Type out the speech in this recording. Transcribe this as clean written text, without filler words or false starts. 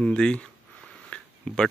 But.